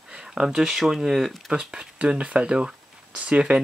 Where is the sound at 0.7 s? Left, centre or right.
Centre.